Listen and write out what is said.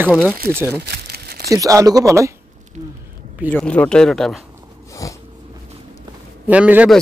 देखाउनु त के छ हेरौँ। चिप्स आलुको पो होला है। पिरो रोटै रोटामा। यहाँ मिठै।